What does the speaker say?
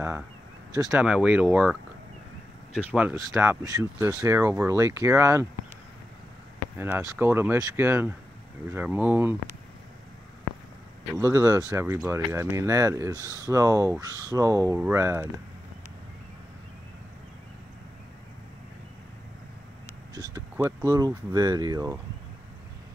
Just on my way to work. Just wanted to stop and shoot this here over Lake Huron in Oscoda, Michigan. There's our moon. But look at this, everybody. I mean, that is so, so red. Just a quick little video.